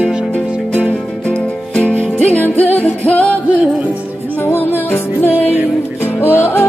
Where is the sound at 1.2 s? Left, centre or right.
Centre.